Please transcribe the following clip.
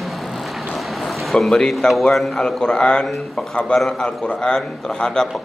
Pemberitahuan Al-Quran, pengkhabaran Al-Quran terhadap.